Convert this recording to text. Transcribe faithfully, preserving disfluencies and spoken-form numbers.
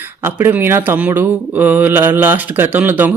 అప్పుడే మీనా తమ్ముడు లాస్ట్ గతంలో దొంగ.